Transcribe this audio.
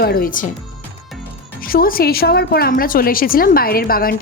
রয়েছে। শো শেষ হওয়ার পর আমরা চলে এসেছিলাম বাইরের বাগানটা।